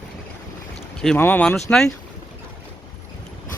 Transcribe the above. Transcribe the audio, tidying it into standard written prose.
কি মামা, মানুষ নাই?